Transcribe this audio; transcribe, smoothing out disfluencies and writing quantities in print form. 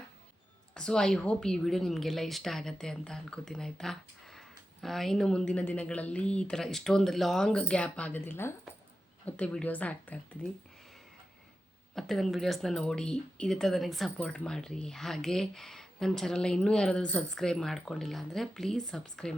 So I hope ಈ video ನಿಮಗೆಲ್ಲ ಇಷ್ಟ ಆಗತ್ತೆ ಅಂತ ಅನ್ಕೋತೀನಿ, ಆಯಿತಾ? ಇನ್ನು ಮುಂದಿನ ದಿನಗಳಲ್ಲಿ ಈ ಥರ ಇಷ್ಟೊಂದು ಲಾಂಗ್ ಗ್ಯಾಪ್ ಆಗೋದಿಲ್ಲ, ಮತ್ತು ವೀಡಿಯೋಸ್ ಹಾಕ್ತಾ ಇರ್ತೀನಿ. ಮತ್ತು ನನ್ನ ವೀಡಿಯೋಸ್ನ ನೋಡಿ, ಇದೇ ಥರ ನನಗೆ ಸಪೋರ್ಟ್ ಮಾಡಿರಿ. ಹಾಗೆ ನನ್ನ ಚಾನಲ್ನ ಇನ್ನೂ ಯಾರಾದರೂ ಸಬ್ಸ್ಕ್ರೈಬ್ ಮಾಡ್ಕೊಂಡಿಲ್ಲ ಅಂದರೆ ಪ್ಲೀಸ್ ಸಬ್ಸ್ಕ್ರೈಬ್.